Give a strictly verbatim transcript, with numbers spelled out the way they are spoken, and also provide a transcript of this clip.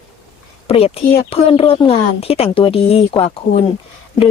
เปรียบเทียบเพื่อนร่วมงานที่แต่งตัวดีกว่าคุณ หรื